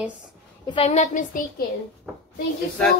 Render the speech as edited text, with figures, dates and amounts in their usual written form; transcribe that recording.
If I'm not mistaken. Thank you so